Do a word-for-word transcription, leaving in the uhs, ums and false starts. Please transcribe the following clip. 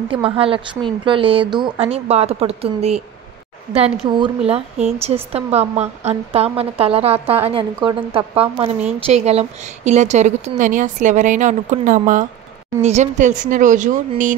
ఇంటి మహాలక్ష్మి ఇంట్లో లేదు అని బాధపడుతుంది. దానికి ఊర్మిళ, ఏం చేస్తాం బామ్మ, అంతా మన తలరాత అని అనుకోవడం తప్ప మనం ఏం చేయగలం? ఇలా జరుగుతుందని అసలు ఎవరైనా అనుకున్నామా? నిజం తెలిసిన రోజు నీ.